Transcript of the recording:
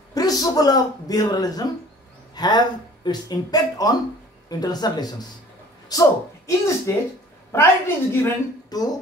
Principle of behavioralism have its impact on international relations. So, in this stage, priority is given to